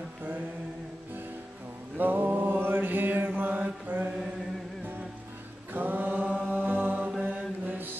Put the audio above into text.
Prayer. Oh Lord, hear my prayer. Come and listen.